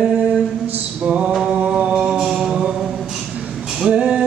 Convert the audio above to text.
Small.